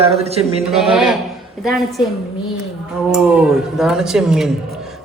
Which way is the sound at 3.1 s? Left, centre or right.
Centre.